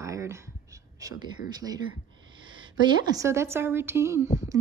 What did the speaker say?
Tired. She'll get hers later. But yeah, so that's our routine.